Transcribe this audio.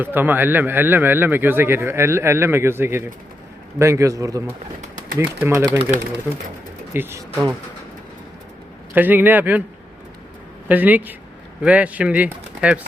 Tamam, elleme elleme elleme, göze geliyor. Elleme, göze geliyor. Ben göz vurdum ha. Büyük ihtimalle ben göz vurdum. Hiç tamam. Kıcnik, ne yapıyorsun? Kıcnik ve şimdi hepsi.